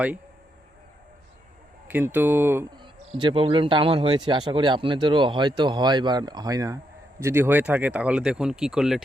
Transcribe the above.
কিন্তু যে প্রবলেমটা আমার হয়েছে, আশা করি আপনাদেরও হয়তো হয় বা হয় না। যদি হয়ে থাকে তাহলে দেখুন কি করলে।